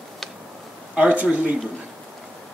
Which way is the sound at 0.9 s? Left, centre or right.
Right.